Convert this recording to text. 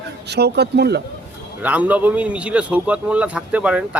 শওকত মোল্লা। রামনবমীর মিছিলে শওকত মোল্লা থাকতে পারেন।